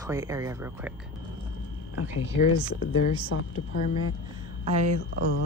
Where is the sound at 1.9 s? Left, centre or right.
Left.